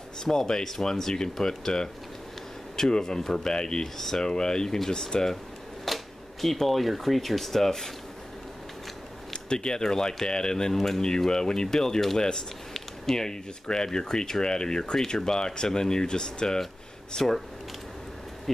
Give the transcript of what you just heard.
Small based ones, you can put 2 of them per baggie. So you can just keep all your creature stuff together like that, and then when you build your list, you know, you just grab your creature out of your creature box, and then you just sort, you